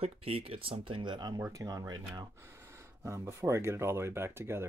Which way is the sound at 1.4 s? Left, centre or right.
Right.